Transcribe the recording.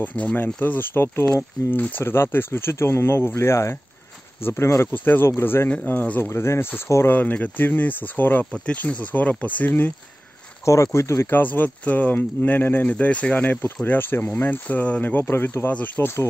В момента, защото средата изключително много влияе. За пример, ако сте заобградени с хора негативни, с хора апатични, с хора пасивни, хора, които ви казват: не, не, не, не дей, сега не е подходящия момент, не го прави това, защото